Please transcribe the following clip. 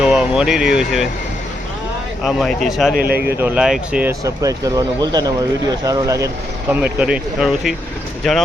જોવા મળી રહ્યું છે. આ માહિતી સારી લાગી તો like, share, subscribe કરવાનું ભૂલતા નહીં. અમારો વિડીયો સારો લાગે, કમેન્ટ કરી જરૂરથી જણાવો.